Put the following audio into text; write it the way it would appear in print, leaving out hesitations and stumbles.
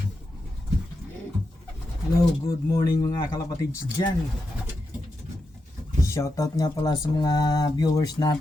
Hello, good morning mga kalapatids dyan. Shoutout nga pala sa mga viewers natin.